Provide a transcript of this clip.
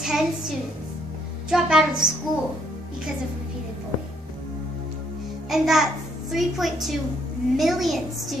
10 students drop out of school because of repeated bullying, and that 3.2 million students.